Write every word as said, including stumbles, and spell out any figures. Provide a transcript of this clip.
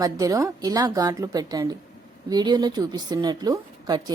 మధ్యలో ఇలా ఘాట్లు పెట్టండి. వీడియోలో చూపిస్తున్నట్లు కట్.